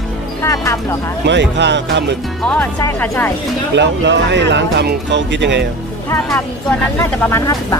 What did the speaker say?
ค่าทำเหรอคะ ไม่ค่าหมึก อ๋อใช่ค่ะใช่ แล้วให้ร้านทำเขาคิดยังไงอะ ค่าทำตัวนั้นน่าจะประมาณ50 บาท.